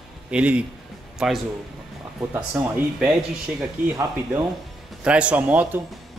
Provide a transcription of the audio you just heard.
Ele faz a cotação aí, pede, chega aqui rapidão, traz sua moto.